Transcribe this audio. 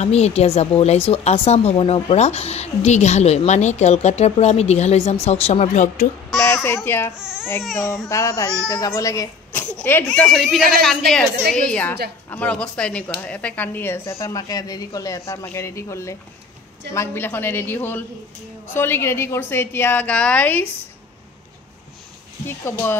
আমি এতিয়া যাব ওলাইছোঁ আছাম ভৱনৰ পৰা দীঘালৈ, মানে কলকাতাৰ পৰা আমি দীঘালৈ যাম। চাওকচোন আমাৰ ভ্লগটো। ওলাই আছে এতিয়া একদম তাড়াতাড়ি, এতিয়া যাব লাগে। এই দুটা চলি পিঠাতে কান্দিয়ে আছে। এইয়া আমাৰ অৱস্থা এনেকুৱা, এটা কান্দি আছে, এটাৰ মাকে ৰেডি কৰিলে, এটাৰ মাকে ৰেডি কৰিলে, মাকবিলাখনে ৰেডি হ'ল, চলিক ৰেডি কৰিছে এতিয়া। গাইছ, কি ক'ব।